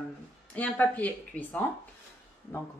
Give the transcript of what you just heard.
et un papier cuisson. Donc.